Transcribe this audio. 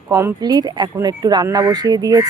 Complete. এখন একটু রান্না বসিয়ে দিয়েছি।